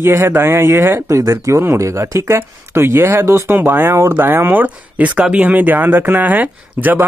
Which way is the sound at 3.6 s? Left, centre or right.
Right.